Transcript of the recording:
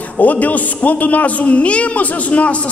Oh Deus, quando nós unimos as nossas